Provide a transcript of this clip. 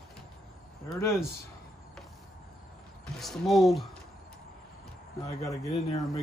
There it is. That's the mold. Now I got to get in there and make